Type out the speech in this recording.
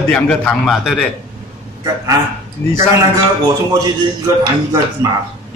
两个糖嘛，对不对？你刚刚那个我送过去是一个糖一个芝麻。